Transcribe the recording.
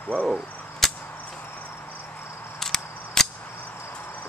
Whoa.